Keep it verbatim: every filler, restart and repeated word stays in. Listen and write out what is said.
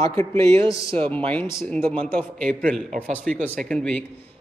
Market players' uh, minds in the month of April or first week or second week.